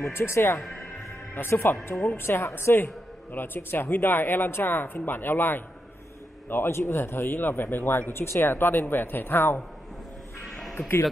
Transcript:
Một chiếc xe là siêu phẩm trong khúc xe hạng C, đó là chiếc xe Hyundai Elantra phiên bản L-Line. Đó, anh chị có thể thấy là vẻ bề ngoài của chiếc xe toát lên vẻ thể thao cực kỳ là.